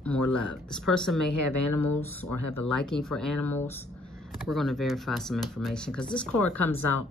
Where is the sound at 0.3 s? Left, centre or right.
Centre.